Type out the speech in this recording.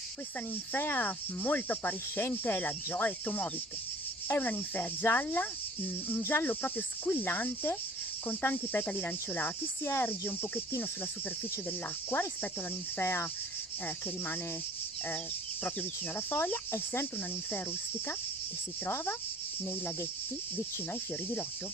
Questa ninfea molto appariscente è la Joe Tomovic. È una ninfea gialla, un giallo proprio squillante, con tanti petali lanceolati, si erge un pochettino sulla superficie dell'acqua rispetto alla ninfea che rimane proprio vicino alla foglia. È sempre una ninfea rustica e si trova nei laghetti vicino ai fiori di loto.